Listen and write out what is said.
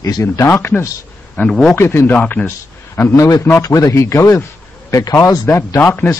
is in darkness, and walketh in darkness, and knoweth not whither he goeth, because that darkness